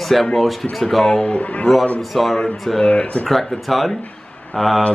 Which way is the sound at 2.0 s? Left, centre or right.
Centre.